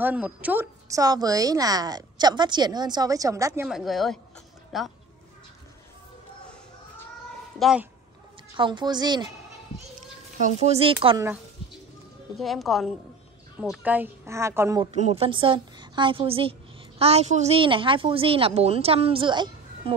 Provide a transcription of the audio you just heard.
Hơn một chút so với là chậm phát triển hơn so với trồng đất nha mọi người ơi. Đó. Đây, hồng Fuji này. Hồng Fuji còn thì cho em còn một cây, còn một Vân Sơn, hai Fuji. Hai Fuji này, hai Fuji là 450.